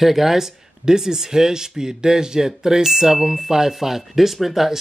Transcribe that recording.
Hey guys, this is HP DeskJet 3755. This printer is